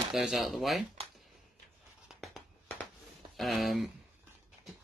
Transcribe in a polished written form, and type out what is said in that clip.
Those out of the way.